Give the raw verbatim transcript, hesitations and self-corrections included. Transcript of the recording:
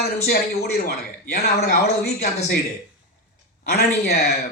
நிமிஷம் இறங்கி ஓடிடுவானுங்க. ஏன்னா அவனுக்கு அவ்வளோ வீக் அந்த சைடு. ஆனால் நீங்கள்.